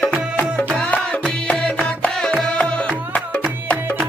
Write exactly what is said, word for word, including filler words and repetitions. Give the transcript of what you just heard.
جاں بی اے نہ کرو۔